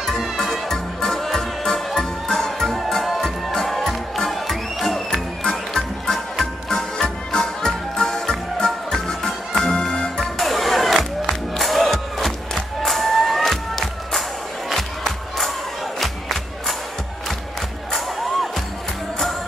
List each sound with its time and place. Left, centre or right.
0.4 s music: centre
5.1 s music: centre
10.2 s music: centre
11.5 s crowd: centre